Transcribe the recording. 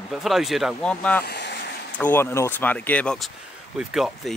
But for those who don't want that or want an automatic gearbox, we've got the